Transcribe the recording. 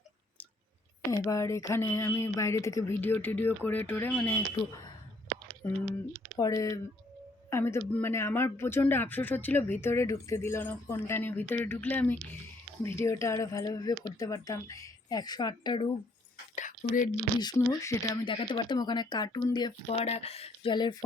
এবার এখানে আমি বাইরে থেকে ভিডিও টিডিও করে টোরে মানে একটু পরে আমি তো মানে আমার প্রচণ্ড আফসোস হচ্ছিলো ভিতরে ঢুকতে দিল না ফোনটা নিয়ে। ভিতরে ঢুকলে আমি ভিডিওটা আরও ভালোভাবে করতে পারতাম। 108টা রূপ ঠাকুরের বিষ্ণু, সেটা আমি দেখাতে পারতাম। ওখানে কার্টুন দিয়ে ফোয়ারা, জলের।